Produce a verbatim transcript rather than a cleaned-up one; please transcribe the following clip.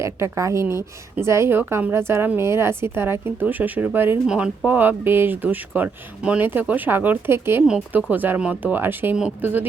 একটা কাহিনী। যাই হোক, আমরা যারা মেয়েরা আছি তারা কিন্তু শ্বশুরবাড়ির মন পাওয়া বেশ দুষ্কর। মনে থেকো সাগর থেকে মুক্ত খোঁজার মতো। আর সেই মুক্ত যদি